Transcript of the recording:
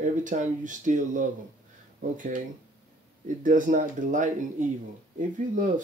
Every time you still love them. Okay. It does not delight in evil. If you love